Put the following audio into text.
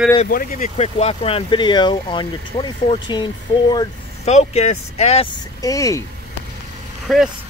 I want to give you a quick walk around video on your 2014 Ford Focus SE. Crisp.